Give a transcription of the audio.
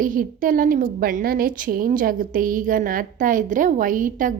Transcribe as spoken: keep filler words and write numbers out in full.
ಈ ಹಿಟ್ಟೆಲ್ಲ ನಿಮಗೆ ಬಣ್ಣನೇ ಚೇಂಜ್ ಆಗುತ್ತೆ. ಈಗ ನಾದ್ತಾ ಇದ್ದರೆ ವೈಟಾಗಿ.